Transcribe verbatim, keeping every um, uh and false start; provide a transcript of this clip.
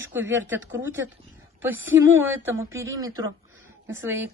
Вертят, крутят по всему этому периметру своей.